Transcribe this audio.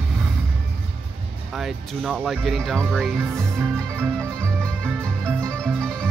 I do not like getting downgrades.